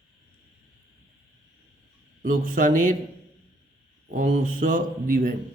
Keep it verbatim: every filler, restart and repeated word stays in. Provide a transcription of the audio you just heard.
লোকসানের অংশ দিবেন।